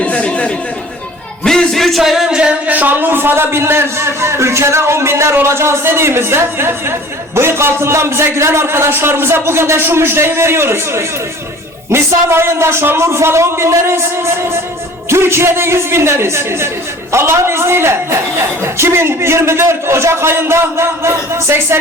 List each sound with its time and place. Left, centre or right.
0.0 s chatter: left
1.5 s a sound: centre
2.3 s music: centre
2.7 s a man's voice: right